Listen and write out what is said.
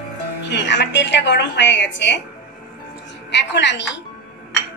আমার তেলটা গরম হয়ে গেছে। এখন আমি